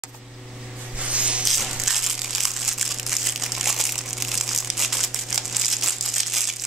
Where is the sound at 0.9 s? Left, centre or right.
Right.